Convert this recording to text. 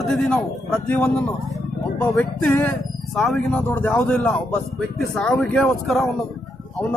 ನಾವು ಪ್ರತಿಯೊಂದನ್ನು. ಒಬ್ಬ ವ್ಯಕ್ತಿ ಸಾವಿಗಿನ ದೊಡ್ಡದು ಯಾವುದೂ ಇಲ್ಲ. ಒಬ್ಬ ವ್ಯಕ್ತಿ ಸಾವಿಗೆಗೋಸ್ಕರ ಅವನ.